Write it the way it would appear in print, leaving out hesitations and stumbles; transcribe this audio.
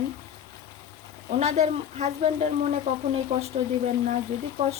ওনাদের হাজব্যান্ডের মনে কখনোই কষ্ট দিবেন না। যদি কষ্ট